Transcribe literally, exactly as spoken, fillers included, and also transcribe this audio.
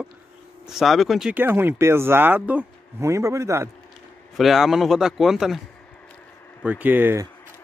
Sabe quanto que é ruim, pesado, ruim barbaridade. Falei, ah, mas não vou dar conta, né? Porque